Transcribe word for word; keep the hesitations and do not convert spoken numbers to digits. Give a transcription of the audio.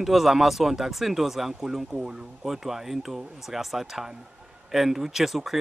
Into zamasonto akusinto zikaNkulunkulu, kodwa into zikaSathane, and uJesu Kristu.